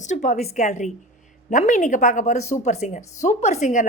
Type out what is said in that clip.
To Pavi's gallery. நம்ம இன்றைக்கி பார்க்க போகிற super singer. Super singer.